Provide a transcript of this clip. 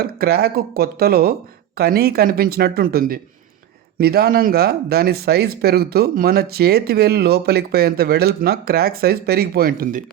Crack కొత్తలో కనీ కనిపించినట్టు ఉంటుంది. నిదానంగా దాని సైజ్ పెరుగుతూ మన చేతి వేలు లోపలికి పోయేంత వెడల్పున క్రాక్ సైజ్ పెరిగిపోయి ఉంటుంది.